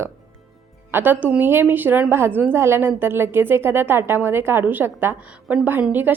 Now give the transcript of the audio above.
आता तुम्ही हे मिश्रण भाजून झाल्यानंतर लगेच एखाद्या ताटामध्ये काढू शकता, पण भांडी.